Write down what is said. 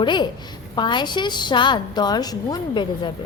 করে পায়েসের স্বাদ 10 গুণ বেড়ে যাবে।